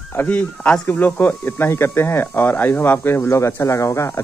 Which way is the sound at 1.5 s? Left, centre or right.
Left.